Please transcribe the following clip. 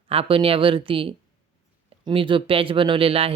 आपण यावरती मी जो पॅच बनवलेला आहे.